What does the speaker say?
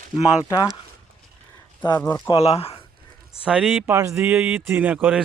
মালটা, তারপর কলা, চারিপাশ দিয়েই 3 একরের।